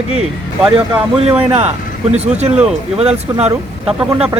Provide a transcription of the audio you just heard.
వారి యొక్క అమూల్యమైన కొన్ని సూచనలు ఇవ్వదలుచుకున్నారు. తప్పకుండా.